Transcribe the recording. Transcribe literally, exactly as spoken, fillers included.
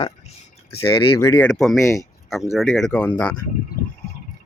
சரி, வீடியோ எடுப்போமே அப்படின்னு சொல்லிட்டு எடுக்க வந்தான்.